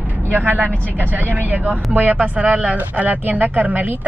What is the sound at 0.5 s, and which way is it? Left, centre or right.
Speech, right.